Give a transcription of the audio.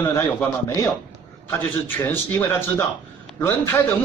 轮胎有关吗？没有，他就是全是，因为他知道轮胎的。